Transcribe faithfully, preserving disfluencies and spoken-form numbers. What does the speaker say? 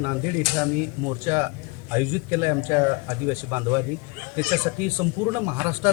नांदेड इथे आम्ही मोर्चा आयोजित केला आहे आमच्या आदिवासी बांधवांनी. त्याच्यासाठी संपूर्ण महाराष्ट्रात.